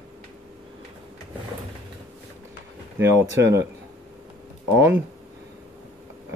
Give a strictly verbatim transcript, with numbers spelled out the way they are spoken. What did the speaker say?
Now I'll turn it on.